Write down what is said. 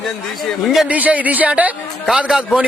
Engine తీసేయి తీసే అంటే కాదు కాదు పోనీ.